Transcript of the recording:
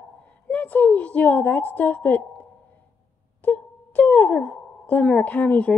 I'm not saying you should do all that stuff, but do whatever Glenn Murakami's.